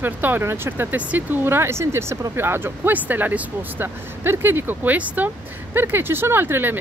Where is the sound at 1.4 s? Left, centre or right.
Right.